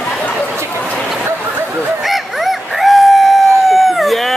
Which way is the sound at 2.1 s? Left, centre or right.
Centre.